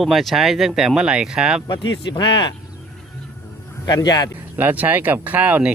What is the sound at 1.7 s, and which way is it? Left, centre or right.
Speech, left.